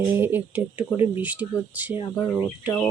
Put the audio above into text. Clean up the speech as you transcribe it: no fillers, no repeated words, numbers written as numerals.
একটু একটু করে বৃষ্টি পড়ছে, আবার রোদটাও।